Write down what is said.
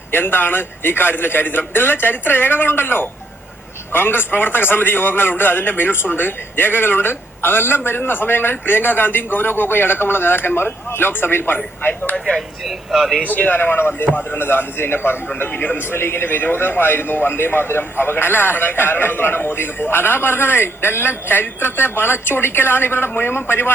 എന്താണ് ഈ കാര്യത്തിലെ ചരിത്രം? ഇതിലെല്ലാം ചരിത്ര രേഖകളുണ്ടല്ലോ. കോൺഗ്രസ് പ്രവർത്തക സമിതി യോഗങ്ങളുണ്ട്, അതിന്റെ മിനിറ്റ്സ് ഉണ്ട്, രേഖകളുണ്ട്. അതെല്ലാം വരുന്ന സമയങ്ങളിൽ പ്രിയങ്ക ഗാന്ധിയും ഗൗരവ് ഗൊഗോയ് അടക്കമുള്ള നേതാക്കന്മാർ ലോക്സഭയിൽ പറയും. 1905-ൽ ദേശീയ ഗാനമാണ് വന്ദേ മാതരം എന്ന് ഗാന്ധിജി തന്നെ പറഞ്ഞിട്ടുണ്ട്. പിന്നീട് മുസ്ലിം ലീഗിന്റെ വിരോധമായിരുന്നു വന്ദേ മാതരം അവഗണിക്കപ്പെടാൻ കാരണമെന്നാണ് മോദി ഇന്നിപ്പോ. അതാ പറഞ്ഞത്, ഇതെല്ലാം ചരിത്രത്തെ വളച്ചൊടിക്കലാണ് ഇവരുടെ മുഴുവൻ പരിപാടി.